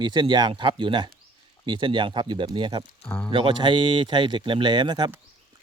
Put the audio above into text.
มีเส้นยางทับอยู่นะ มีเส้นยางทับอยู่แบบนี้ครับ เราก็ใช้เหล็กแหลมๆนะครับ